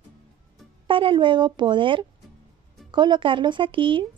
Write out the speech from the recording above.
para luego poder colocarlos aquí.